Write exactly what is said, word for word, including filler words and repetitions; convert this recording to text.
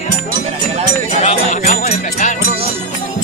Acabamos de empezar.